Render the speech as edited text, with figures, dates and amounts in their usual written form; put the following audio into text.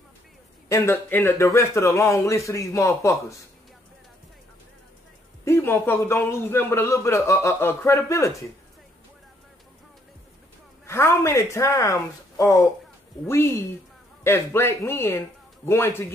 And the rest of the long list of these motherfuckers. These motherfuckers don't lose nothing but a little bit of credibility. How many times are we as black men going to